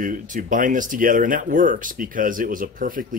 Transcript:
To bind this together, and that works because it was a perfectly